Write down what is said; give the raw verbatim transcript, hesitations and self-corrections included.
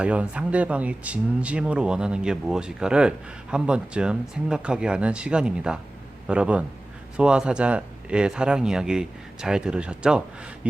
과연 상대방이 진심으로 원하는 게 무엇일까를 한 번쯤 생각하게 하는 시간입니다. 여러분, 소와 사자의 사랑 이야기 잘 들으셨죠?